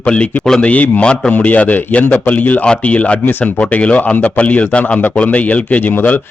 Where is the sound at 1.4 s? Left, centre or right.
Left.